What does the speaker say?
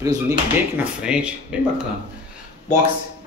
Prezunic bem aqui na frente, bem bacana. Box.